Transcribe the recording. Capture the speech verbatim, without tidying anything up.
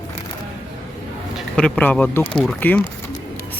Приправа до курки.